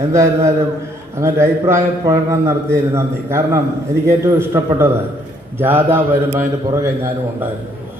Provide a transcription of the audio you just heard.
എന്തായിരുന്നാലും അങ്ങനെ അഭിപ്രായ പ്രകടനം നടത്തിയതിന് നന്ദി. കാരണം എനിക്ക് ഏറ്റവും ഇഷ്ടപ്പെട്ടത് ജാഥ വരുമ്പോൾ അതിന്റെ പുറകെ ഞാനും ഉണ്ടായിരുന്നു.